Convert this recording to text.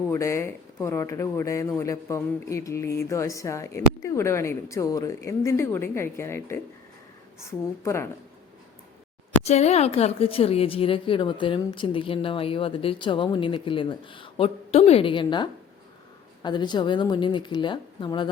കൂടെ പൊറോട്ടയുടെ കൂടെ നൂലപ്പം, ഇഡ്ഡലി, ദോശ, എന്തിന്റെ കൂടെ വേണമെങ്കിലും ചോറ് എന്തിന്റെ കൂടെയും കഴിക്കാനായിട്ട് സൂപ്പറാണ്. ചില ആൾക്കാർക്ക് ചെറിയ ജീരകം ഇടുമ്പോഴത്തേനും ചിന്തിക്കേണ്ട, അയ്യോ അതിന്റെ ചുവ മുന്നിൽ നിൽക്കില്ലെന്ന്. ഒട്ടും പേടിക്കണ്ട, അതിന്റെ ചുവയൊന്നും മുന്നിൽ നിൽക്കില്ല. നമ്മളത്.